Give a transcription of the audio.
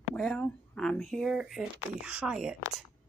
Well, I'm here at the Hyatt.